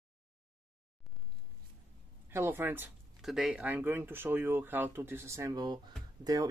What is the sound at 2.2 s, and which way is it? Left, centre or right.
Speech, centre.